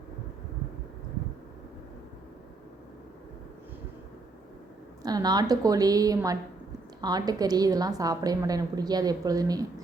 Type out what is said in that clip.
நாட்டுக்கோழி, ஆட்டுக்கறி இதெல்லாம் சாப்பிடவே மாட்டேன். எனக்கு பிடிக்காது எப்பொழுதுமே.